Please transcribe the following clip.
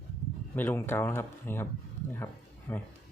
ไม่ลงเกานะครับนี่ครับนี่ครับเห็นไหม